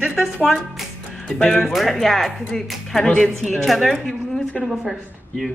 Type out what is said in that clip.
Did this once. It didn't work? Yeah, because it kind of didn't see each other. Who's gonna go first? You.